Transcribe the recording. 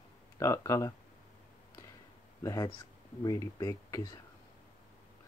Dark colour. The head's really big because